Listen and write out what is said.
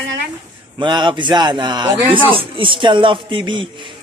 Mga kapisan, this is Ischan Love TV.